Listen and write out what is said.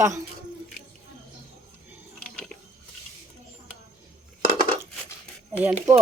Ayan po.